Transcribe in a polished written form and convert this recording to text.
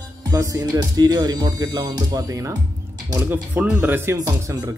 Plus இந்த stereo remote கிட்டில் வந்து பார்த்தீங்கன்னா உங்களுக்கு full resume function இருக்குது.